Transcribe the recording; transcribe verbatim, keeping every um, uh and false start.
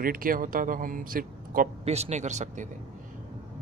Read किया होता तो हम सिर्फ कॉपी पेस्ट नहीं कर सकते थे।